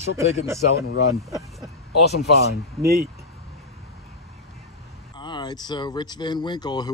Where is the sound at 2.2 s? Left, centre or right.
Left.